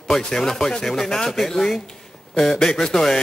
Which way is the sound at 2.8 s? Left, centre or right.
Centre.